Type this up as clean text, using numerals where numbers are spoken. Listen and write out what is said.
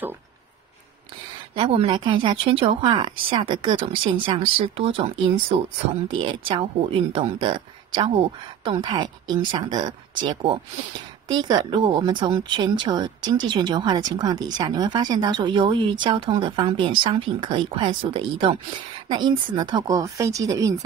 来，我们来看一下全球化下的各种现象是多种因素重叠、交互运动的交互动态影响的结果。第一个，如果我们从全球经济全球化的情况底下，你会发现到说，由于交通的方便，商品可以快速的移动，那因此呢，透过飞机的运载。